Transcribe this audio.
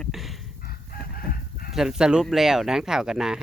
สรุปแล้วนางเฒ่ากับหน้า